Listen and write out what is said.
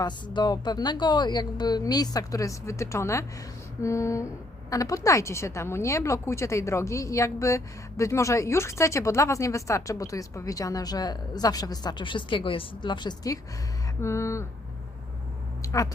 Was do pewnego jakby miejsca, które jest wytyczone, ale poddajcie się temu, nie blokujcie tej drogi i jakby być może już chcecie, bo dla Was nie wystarczy, bo tu jest powiedziane, że zawsze wystarczy, wszystkiego jest dla wszystkich. A